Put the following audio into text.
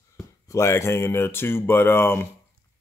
Flag hanging there too. But